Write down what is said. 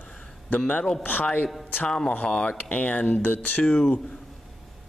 The metal pipe tomahawk and the two